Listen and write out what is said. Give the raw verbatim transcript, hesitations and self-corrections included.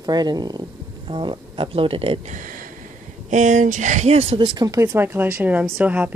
For it and um, uploaded it. And yeah, so this completes my collection, and I'm so happy.